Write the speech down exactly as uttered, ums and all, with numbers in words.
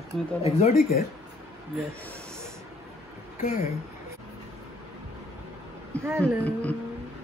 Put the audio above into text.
Exotic आहे. Yes. काय? Hello.